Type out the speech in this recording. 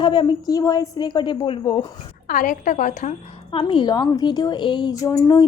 হবে, আমি কী ভয়েস রেকর্ডে বলবো? আর একটা কথা, আমি লং ভিডিও এই জন্যই।